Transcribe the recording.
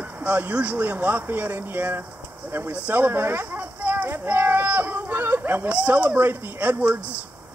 Usually in Lafayette, Indiana, and we celebrate. And we celebrate the Edwards.